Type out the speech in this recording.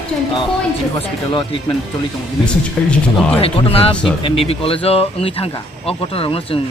GB hospital o treatment choli tongo bini. Omtwi hai gotona MBB college o wngwi thangkha. O gotona rokno chwng.